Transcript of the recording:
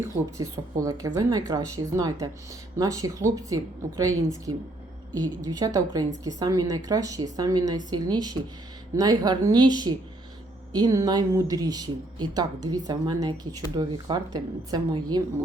Хлопці соколики, ви найкращі. Знайте, наші хлопці українські і дівчата українські самі найкращі, самі найсильніші, найгарніші і наймудріші. І так, дивіться, в мене які чудові карти. Це мої.